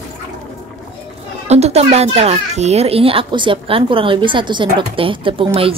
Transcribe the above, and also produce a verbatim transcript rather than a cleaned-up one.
Untuk tambahan terakhir, ini aku siapkan kurang lebih satu sendok teh tepung maizena.